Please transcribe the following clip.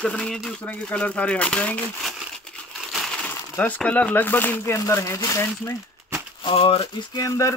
दिक्कत नहीं है जी, उस तरह के कलर सारे हट जाएंगे। 10 कलर लगभग इनके अंदर हैं जी पैंट्स में। और इसके अंदर।